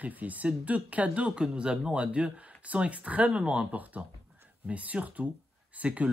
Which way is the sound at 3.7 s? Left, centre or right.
Right.